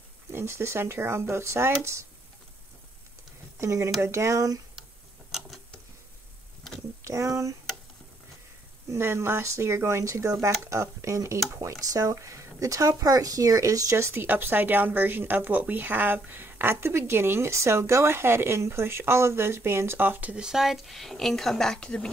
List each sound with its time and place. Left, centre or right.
0.3 s speech: right
3.5 s speech: right
7.0 s speech: right
8.9 s speech: right
14.2 s a woman's voice: right
20.3 s a woman's voice: centre